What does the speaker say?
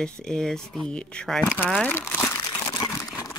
This is the tripod.